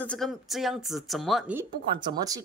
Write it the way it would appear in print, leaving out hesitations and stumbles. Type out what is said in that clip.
这样子，怎么你不管怎么去。